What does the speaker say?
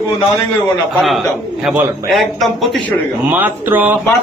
না করবো না, পানির দাম। হ্যাঁ, বলেন ভাই। একদম 2500 টাকা। মাত্র।